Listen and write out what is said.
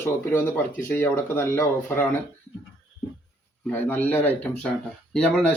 ഷോപ്പിൽ വന്ന് പർച്ചേസ് ചെയ്യുക. അവിടെയൊക്കെ നല്ല ഓഫറാണ്. നല്ലൊരു ഐറ്റംസ് ആണ് കേട്ടോ. ഇനി നമ്മൾ.